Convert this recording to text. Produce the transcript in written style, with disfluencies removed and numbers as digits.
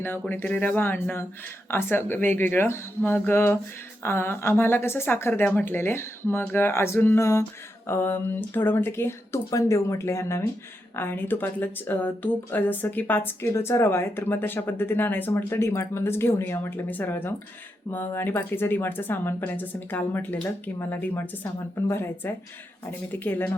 कोणीतरी रवा आणणं, असं वेगवेगळं. मग आम्हाला कसं साखर द्या म्हटलेले. मग अजून थोडं म्हटलं की तूप पण देऊ म्हटले ह्यांना मी. आणि तुपातलंच तूप जसं की 5 किलोचा रवा आहे, तर मग तशा पद्धतीने आणायचं म्हटलं तर डीमार्टमधूनच घेऊन या म्हटलं मी सरळ जाऊन. मग आणि बाकीचं डीमार्टचं सामान पण आहे, जसं मी काल म्हटलेलं की मला डीमार्टचं सामान पण भरायचं आहे आणि मी ते केलं नव्हतं.